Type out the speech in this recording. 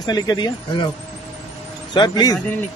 किसने लिख के दिया? Hello. Sir please.